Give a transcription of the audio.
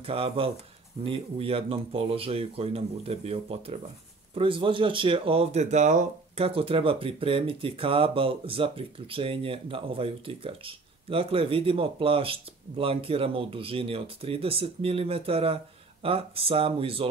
Kabel ni u jednom položaju koji nam bude bio potreban. Proizvođač je ovde dao kako treba pripremiti kabel za priključenje na ovaj utikač. Dakle, vidimo, plašt blankiramo u dužini od 30 mm, a samu izolaciju.